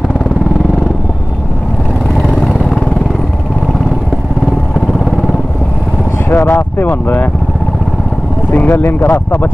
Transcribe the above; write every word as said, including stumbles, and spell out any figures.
अच्छा, रास्ते बन रहे हैं, सिंगल लेन का रास्ता बच।